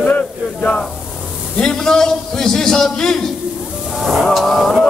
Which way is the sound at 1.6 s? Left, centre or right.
Centre.